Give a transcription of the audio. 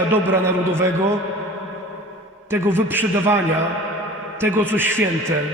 Dobra narodowego, tego wyprzedawania tego, co święte.